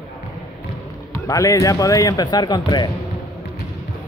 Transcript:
Vale, ya podéis empezar con tres.